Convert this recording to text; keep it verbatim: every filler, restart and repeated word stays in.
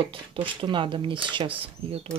Вот то, что надо мне сейчас. Ее тоже.